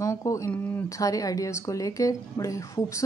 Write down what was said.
को, इन सारे आइडियाज़ को लेके बड़े खूबसूरत।